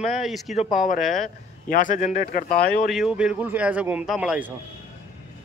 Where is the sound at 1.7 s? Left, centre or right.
Left.